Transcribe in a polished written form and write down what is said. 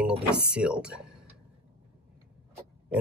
Will be sealed.